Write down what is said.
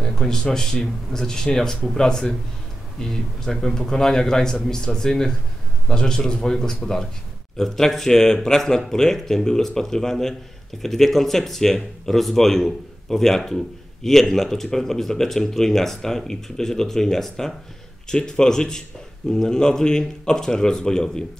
Konieczności zacieśnienia współpracy i, że tak powiem, pokonania granic administracyjnych na rzecz rozwoju gospodarki. W trakcie prac nad projektem były rozpatrywane takie dwie koncepcje rozwoju powiatu. Jedna to czy powiat ma być zapleczem Trójmiasta i przybliżyć do Trójmiasta, czy tworzyć nowy obszar rozwojowy.